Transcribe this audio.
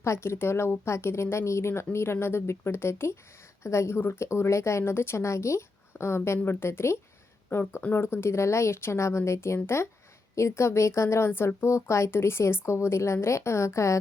ಹಾಕಿರ್ತೇವಲ್ಲ, ಉಪ್ಪು ಹಾಕಿದ್ರಿಂದ ನೀರು ಅನ್ನೋದು ಬಿಟ್ಬಿಡ್ತೈತಿ. ಹಾಗಾಗಿ ಹುರುಳೆಕಾಯಿ ಅನ್ನೋದು ಚೆನ್ನಾಗಿ ಬೆಂದ್ಬಿಡ್ತೈತಿ ರೀ. ನೋಡ್ಕೊಂತಿದ್ರಲ್ಲ ಎಷ್ಟು ಚೆನ್ನಾಗಿ ಬಂದೈತಿ ಅಂತ. ಇದಕ್ಕೆ ಬೇಕಂದ್ರೆ ಒಂದು ಸ್ವಲ್ಪ ಕಾಯಿ ತುರಿ ಸೇರಿಸ್ಕೋಬೋದು, ಇಲ್ಲಾಂದರೆ.